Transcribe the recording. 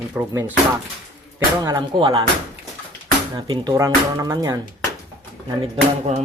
Improvements pa. Pero ang alam ko wala na. Napinturan ko na naman yan. Namidduran ko na.